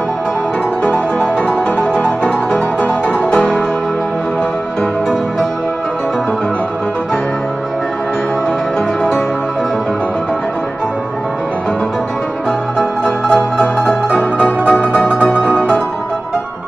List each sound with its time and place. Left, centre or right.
3.3 s music: centre
12.7 s music: centre
14.6 s music: left